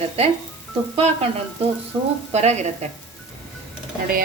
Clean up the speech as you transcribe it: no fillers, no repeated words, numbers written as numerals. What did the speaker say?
ಇರುತ್ತೆ. ತುಪ್ಪ ಹಾಕೊಂಡ್ರಂತೂ ಸೂಪರಾಗಿರುತ್ತೆ ನೋಡಿ.